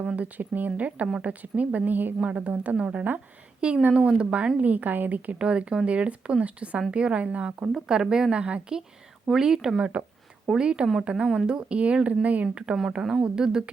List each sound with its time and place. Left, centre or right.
0.2 s a woman's voice: right
2.7 s a woman's voice: centre; by 5.4 s right
5.4 s a woman's voice: centre
9.3 s a woman's voice: centre